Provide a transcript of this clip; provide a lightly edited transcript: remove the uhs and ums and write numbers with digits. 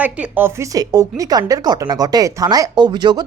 একটি অফিসে অগ্নিকাণ্ডের ঘটনা ঘটে। থানায় অভিযোগও।